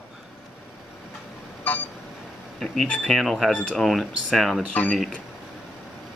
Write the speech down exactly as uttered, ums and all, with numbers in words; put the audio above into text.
And each panel has its own sound that's unique.